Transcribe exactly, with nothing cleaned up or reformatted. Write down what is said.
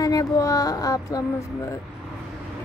Tane boğa ablamız.